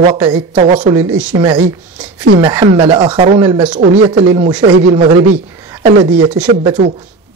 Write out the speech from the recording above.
مواقع التواصل الاجتماعي، فيما حمل آخرون المسؤولية للمشاهد المغربي الذي يتشبث.